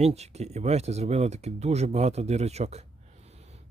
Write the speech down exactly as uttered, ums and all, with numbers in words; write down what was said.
Камінчики, і бачите, зробила таки дуже багато дирочок.